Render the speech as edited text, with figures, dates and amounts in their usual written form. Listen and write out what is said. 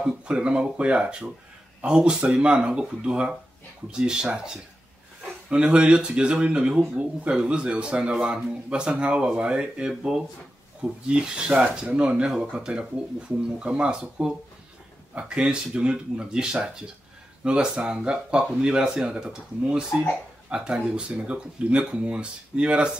Kwikorera n'amaboko yacu, aho gusaba Imana ahubwo kuduha kubyishakira. Noneho rero iyo tugeze muri bino bihugu, nk'uko yabivuze, usanga abantu basa nk'aho babaye able kubyishakira, noneho bagatangira guhumuka amaso ko akenshi ibyo umuntu abyishakira. Noneho ugasanga kwa kundi niba yarasenga gatatu ku munsi, atangiye gusenga rimwe ku munsi. Niba.